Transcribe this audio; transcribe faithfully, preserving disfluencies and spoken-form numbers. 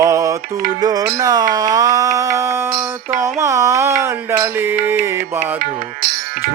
তুলনা তমাল ডালে বাঁধো।